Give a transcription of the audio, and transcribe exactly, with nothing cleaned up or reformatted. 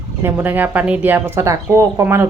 নেমু টেঙা পানী দিয়াৰ পাছত আকৌ অকণমান।